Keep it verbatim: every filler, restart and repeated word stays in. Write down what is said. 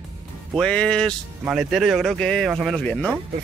Pues maletero yo creo que más o menos bien, ¿no?